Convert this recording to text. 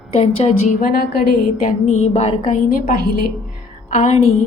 त्यांच्या जीवनाकडे त्यांनी बारकाईने पाहिले आणि.